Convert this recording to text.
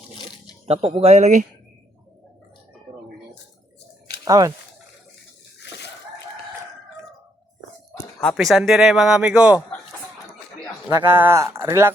Dako po kayo lagi. Aman. Happy Sunday rin mga amigo. Naka-relax.